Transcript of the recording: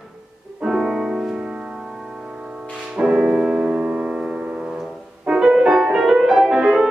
(no speech)